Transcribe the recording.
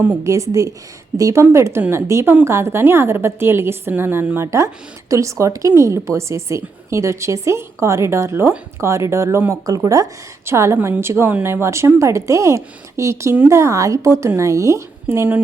ముగ్గేసి దీపం పెడుతున్నా. దీపం కాదు కానీ అగరబత్తి వెలిగిస్తున్నాను అనమాట. తులసి కోటకి నీళ్లు పోసేసి. ఇది వచ్చేసి కారిడార్లో మొక్కలు కూడా చాలా మంచిగా ఉన్నాయి. వర్షం పడితే ఈ కింద ఆగిపోతున్నాయి. నేను.